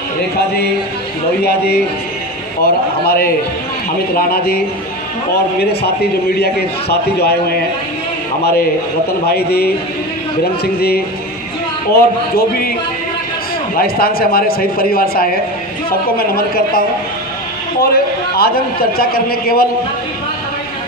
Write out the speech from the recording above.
रेखा जी, लोहिया जी और हमारे अमित राणा जी और मेरे साथी जो मीडिया के साथी जो आए हुए हैं, हमारे रतन भाई जी, विरम सिंह जी और जो भी राजस्थान से हमारे शहीद परिवार से आए हैं, सबको मैं नमन करता हूँ। और आज हम चर्चा करने केवल।